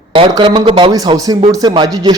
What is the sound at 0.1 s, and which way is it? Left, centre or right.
A man's voice, right.